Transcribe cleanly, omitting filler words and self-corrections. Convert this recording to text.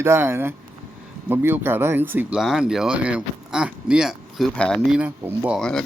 ได้นะ มันมีโอกาสได้ถึง10 ล้าน เดี๋ยวอ่ะเนี่ยคือแผนนี้นะ ผมบอกให้แล้ว